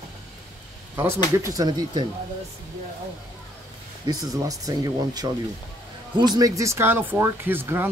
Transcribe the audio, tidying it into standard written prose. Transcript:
خلاص ما تجيبش صناديق تاني. This is the last thing I want to show you. Who's make this kind of work? His grand.